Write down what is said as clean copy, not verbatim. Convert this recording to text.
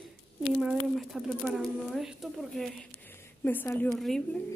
Mi madre me está preparando esto porque me salió horrible.